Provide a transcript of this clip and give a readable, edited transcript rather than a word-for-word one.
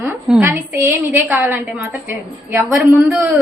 కానీ సేమ్ ఇదే కావాలంటే మాత్రం ఎవరి ముందు.